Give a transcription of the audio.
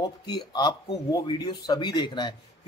Hope कि आपको वो वीडियो सभी देखना है।